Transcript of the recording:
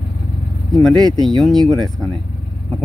今 0.42 ぐらいですかね。まあ、